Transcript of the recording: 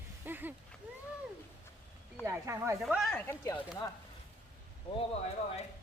พี่อยากช่างน้อยใช่ไหมขั้นเจียวจะเนาะ โอ้บ่ไหวบ่ไหว